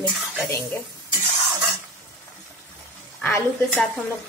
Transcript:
Mix करेंगे। आलू के साथ हम लोग।